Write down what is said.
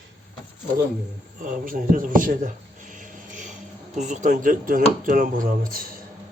Adam gibi. Aa, buradan gidiyor da bu şeyde. Buzluktan dönen bu rahmet.